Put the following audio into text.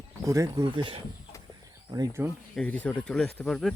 করে গ্রুপে অনেকজন এই রিসোর্টে চলে আসতে পারবেন।